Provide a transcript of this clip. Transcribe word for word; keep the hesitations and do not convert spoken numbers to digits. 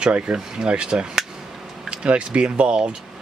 Striker. He likes to he likes to be involved.